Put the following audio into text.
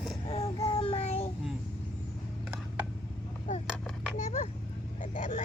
Ang gamay. Naba.